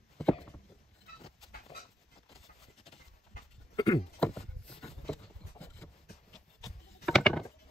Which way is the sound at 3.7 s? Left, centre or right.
Centre.